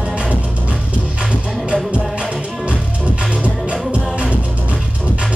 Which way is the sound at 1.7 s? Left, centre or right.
Right.